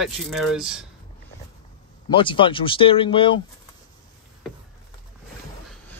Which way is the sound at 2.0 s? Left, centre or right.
Centre.